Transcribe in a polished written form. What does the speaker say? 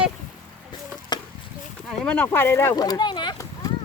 อันนี้มันออกไฟได้แล้วคน ด้วยนะ